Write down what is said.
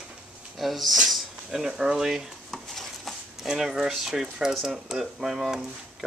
As an early anniversary present that my mom